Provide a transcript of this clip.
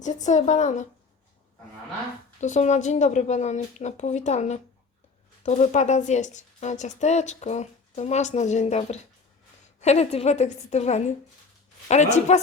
Zjedz sobie banana. Banana? To są na dzień dobry banany, na powitalne. To wypada zjeść. A ciasteczko to masz na dzień dobry. Ale ty podekscytowany. Ale ci